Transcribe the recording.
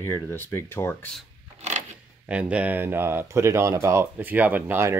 Here to this big Torx, and then put it on about, if you have a 9 or